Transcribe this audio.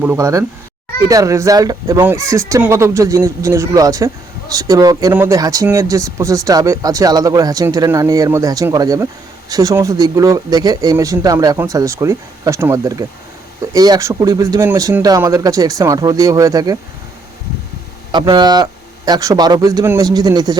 Blue কালারের। এটার result এবং সিস্টেমগত যে জিনিসগুলো আছে এবং এর মধ্যে হ্যাচিংয়ের যে প্রসেসটা আছে, আলাদা করে হ্যাচিং ট্রে না নিয়ে এর মধ্যে হ্যাচিং করা যাবে, সেই সমস্ত দিকগুলো দেখে এই মেশিনটা আমরা এখন সাজেস্ট করি কাস্টমারদেরকে। তো এই 120 পিস ডিমের মেশিনটা আমাদের কাছে XM18 দিয়ে হয়ে থাকে। আপনারা 112 পিস ডিমের মেশিন যদি নিতে চান।